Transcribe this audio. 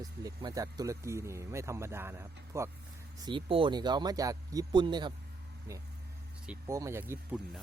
เหล็กมาจากตุรกีนี่ไม่ธรรมดานะครับ พวกสีโป้นี่ก็เอามาจากญี่ปุ่นนะครับ นี่ สีโป้มาจากญี่ปุ่นนะ